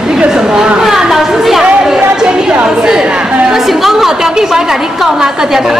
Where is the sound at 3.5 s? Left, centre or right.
Centre.